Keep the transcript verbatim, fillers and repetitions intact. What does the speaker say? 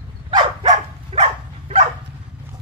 (no speech)